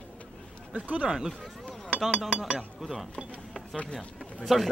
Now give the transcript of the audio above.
It's good one, look. Down, down, down. Yeah, good one. 30 yeah. 30.